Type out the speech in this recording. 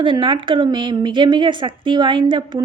நாட்களுமே மிக மிக சக்தி வாய்ந்த.